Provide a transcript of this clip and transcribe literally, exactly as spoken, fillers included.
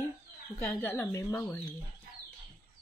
Bukan agak lah, memang wangi.